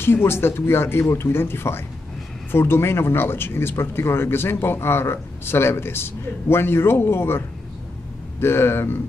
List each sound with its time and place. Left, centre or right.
0.0 s speech: left